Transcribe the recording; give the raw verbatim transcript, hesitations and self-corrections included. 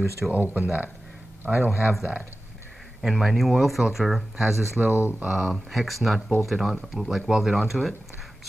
Use to open that. I don't have that. And my new oil filter has this little uh, hex nut bolted on, like welded onto it.